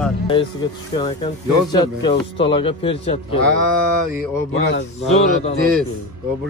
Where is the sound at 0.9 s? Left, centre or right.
Centre.